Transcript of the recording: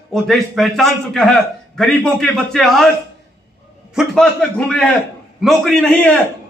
वो देश पहचान चुका है। गरीबों के बच्चे आज फुटपाथ पर घूम रहे हैं, नौकरी नहीं है।